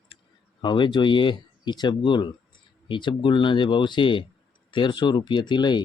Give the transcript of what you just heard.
હવે જોઈએ ઈસબગુલ. ઈસબગુલના જે ભાવ છે 1300 રૂપિયાથી લઈ.